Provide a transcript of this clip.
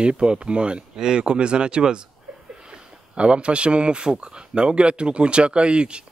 Hip hop, man. Komeza, nta kibazo. Abamfashe mu mufuka, namubwira turi kunshaka hiki.